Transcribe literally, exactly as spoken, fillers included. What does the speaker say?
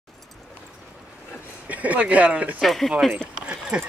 Look at him, it's so funny.